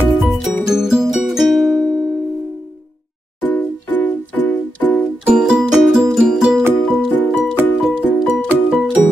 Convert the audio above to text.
(no speech)